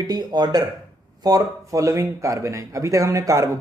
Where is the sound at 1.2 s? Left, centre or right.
Right.